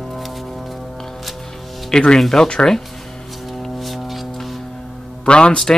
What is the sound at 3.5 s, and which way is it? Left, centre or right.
Music, centre.